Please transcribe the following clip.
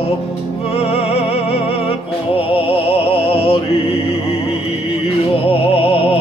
Maria.